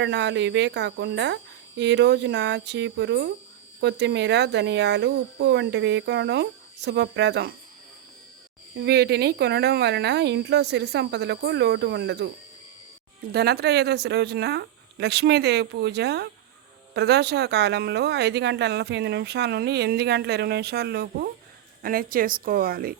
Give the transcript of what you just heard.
కారణాలు ఇవే కాకుండా ఈ రోజున చీపురు, కొత్తిమీర, ధనియాలు, ఉప్పు వంటివి కొనడం శుభప్రదం. వీటిని కొనడం వలన ఇంట్లో సిరి సంపదలకు లోటు ఉండదు. ధనత్రయోదశి రోజున లక్ష్మీదేవి పూజ ప్రదోష కాలంలో 5:48 నుండి 8:20 లోపు అనేది చేసుకోవాలి.